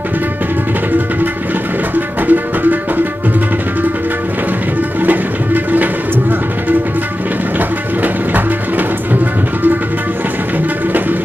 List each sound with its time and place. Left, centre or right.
2.0 s music: right
5.0 s music: right
7.5 s music: right